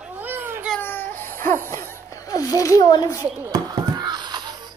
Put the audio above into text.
A video on a video.